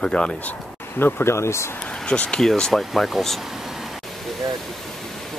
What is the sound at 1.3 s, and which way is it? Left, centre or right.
Speech, left.